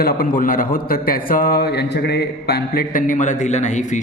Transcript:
आपण बोलणार आहोत. तर त्याचा यांच्याकडे पॅम्पलेट त्यांनी मला दिलं नाही. फिश.